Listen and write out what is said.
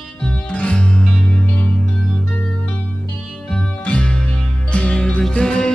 Every day.